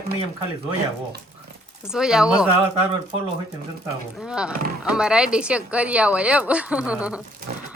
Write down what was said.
નહીં, એમ ખાલી જોયા હો. જોયા હો. મજા આવે તારો ફોલો હોય તેમ કરતા હો. હા, અમારા આઈડી ચેક કરી આવો એમ.